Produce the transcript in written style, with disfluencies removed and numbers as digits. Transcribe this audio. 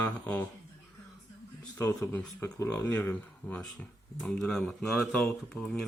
O, z tą to bym spekulował, nie wiem właśnie, mam dylemat. No ale to powinien.